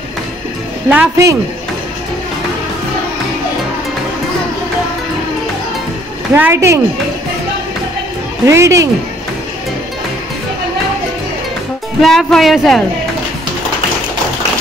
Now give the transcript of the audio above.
Laughing. Writing. Reading. Clap for yourself.